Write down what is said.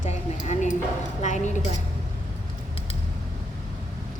ใจไหนอันนี้ลายนี้ดีกว่า